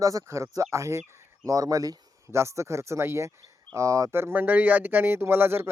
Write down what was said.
थोडासा खर्च आहे, नॉर्मली जास्त खर्च नाही आहे. तर मंडळी, या ठिकाणी तुम्हाला जर